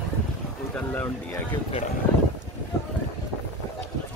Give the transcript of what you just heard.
ایہہ گل ہوندی ہے کہ کیہڑا۔